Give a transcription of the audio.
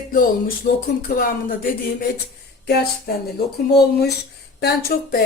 Olmuş. Lokum kıvamında dediğim et gerçekten de lokum olmuş. Ben çok beğendim.